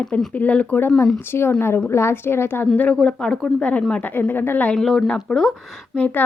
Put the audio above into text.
అయిపోయింది. పిల్లలు కూడా మంచిగా ఉన్నారు. లాస్ట్ ఇయర్ అయితే అందరూ కూడా పడుకుంటారనమాట, ఎందుకంటే లైన్లో ఉన్నప్పుడు మిగతా.